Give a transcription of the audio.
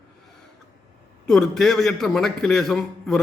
ஒரு தேவையற்ற மனக்கிலேசம்.